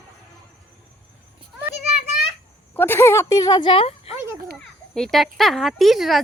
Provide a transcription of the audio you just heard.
কোথায় হাতির রাজা? এটা একটা হাতির রাজা।